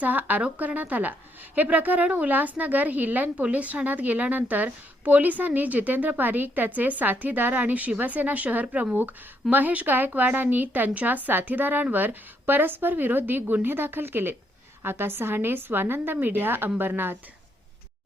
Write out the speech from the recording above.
आरोप करण्यात आला. हे प्रकरण उल्हासनगर हिललाईन पोलीस ठाण्यात गेल्यानंतर पोलिसांनी जितेंद्र पारीख, त्याचे साथीदार आणि शिवसेना शहर प्रमुख महेश गायकवाड आणि त्यांच्या साथीदारांवर परस्पर विरोधी गुन्हे दाखल केलेत. आकाश सहाणे, स्वानंद मीडिया, अंबरनाथ.